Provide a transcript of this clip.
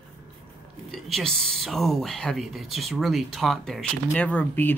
Just so heavy. It's just really taut there. Should never be